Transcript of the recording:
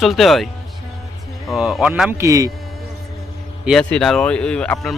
চলতে হয়। ও, ওর নাম কি? ইয়াসিন। আর আপনার?